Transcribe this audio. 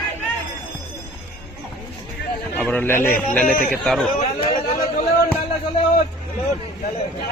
আবার লেলে, লেলে থেকে তারু।